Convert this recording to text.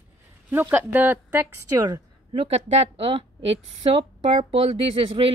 Look at the texture. Look at that. Oh, it's so purple. This is really